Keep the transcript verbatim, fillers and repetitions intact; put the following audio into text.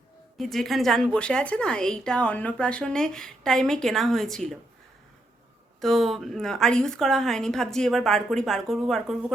যেখানে যান বসে আছে না, এইটা অন্নপ্রাশনে টাইমে কেনা হয়েছিল, তো আর ইউজ করা হয়নি। ভাবছি এবার বার করি, বার করবো বার করবো।